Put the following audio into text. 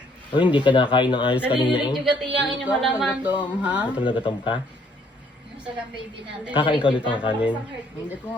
Oh, hindi ka nakain ng ayos kanina eh. Nadidilig yung gatiya ang inyong halaman. Gutom, ha? Gutom na gutom ka? Yung sa baby natin. Kakain ka ulit ng kanin. Hindi ko.